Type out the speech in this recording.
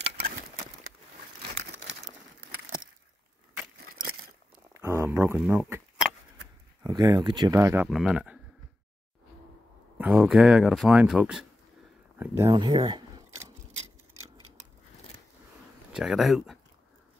Broken milk. Okay, I'll get you back up in a minute. Okay, I got a find, folks. Right down here. Check it out.